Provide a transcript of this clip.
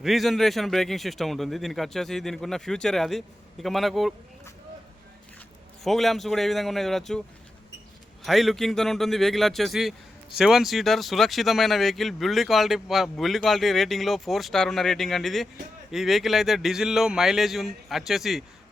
Regeneration braking system ఉంటుంది దీనికి వచ్చేసి. దీనికి ఉన్న ఫ్యూచర్ అది. ఇక మనకు ఫోగ్ ల్యాంప్స్ కూడా ఏ విధంగా ఉన్నాయో చూడొచ్చు. హై లుకింగ్తో ఉంటుంది వెహికల్ వచ్చేసి. 7 సీటర్ సురక్షితమైన vehicle. Build quality రేటింగ్లో 4 star ఉన్న రేటింగ్ అండి ఇది. ఈ వెహికల్ అయితే డీజిల్లో మైలేజ్ వచ్చేసి.